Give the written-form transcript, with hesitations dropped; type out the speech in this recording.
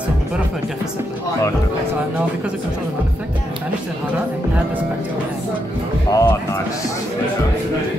So I'm a bit of a deficit right now. Okay. So now, because I control the non-effect, I can banish that Hara and add this back to my hand. Oh, nice. Okay.